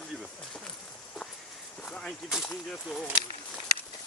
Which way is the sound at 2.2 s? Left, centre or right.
Centre.